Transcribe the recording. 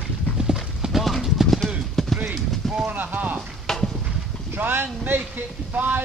1, 2, 3, 4.5. Try and make it 5.